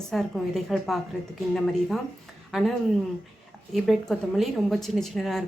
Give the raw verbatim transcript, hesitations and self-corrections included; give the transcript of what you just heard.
இருக்கும் விதைகள் பார்க்குறதுக்கு இந்த மாதிரி தான். ஆனால் ஹைப்ரிட் கொத்தமல்லி ரொம்ப சின்ன சின்னதாக இருக்கும்.